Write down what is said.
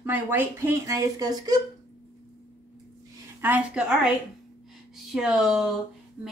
My white paint, and I just go scoop. And I just go, all right, so